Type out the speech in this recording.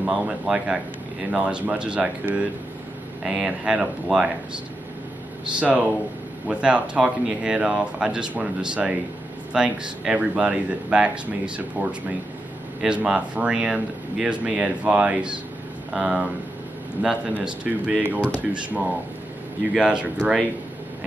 Moment like I, you know, as much as I could, and had a blast. So, without talking your head off, I just wanted to say thanks everybody that backs me, supports me, is my friend, gives me advice. Nothing is too big or too small. You guys are great.